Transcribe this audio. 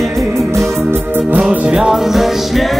Choć wiatr ze